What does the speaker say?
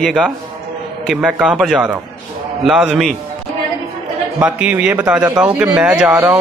कि मैं कहाँ पर जा रहा हूँ लाजमी। बाकी ये बताना चाहता हूँ कि मैं जा रहा हूँ।